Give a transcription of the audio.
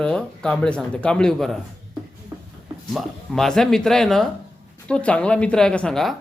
कांबळे सांगते. कांबळे, उभा राहा. माझा मित्र आहे ना, तो चांगला मित्र आहे का सांगा.